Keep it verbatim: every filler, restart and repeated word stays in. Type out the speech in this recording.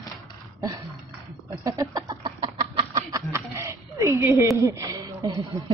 Sige.